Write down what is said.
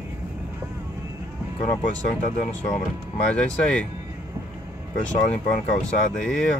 Ficou na posição que tá dando sombra. Mas é isso aí. O pessoal limpando calçada aí.